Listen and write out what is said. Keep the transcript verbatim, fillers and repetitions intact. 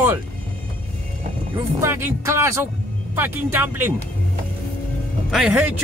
You fucking colossal fucking dumpling! I hate you.